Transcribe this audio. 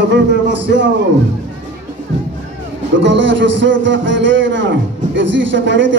Wanda Maciel, do Colégio Santa Helena, existe há 40.